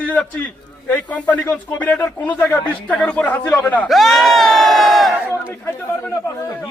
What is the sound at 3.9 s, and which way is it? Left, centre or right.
A man's voice, centre.